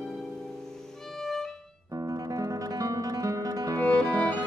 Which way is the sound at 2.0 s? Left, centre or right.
Right.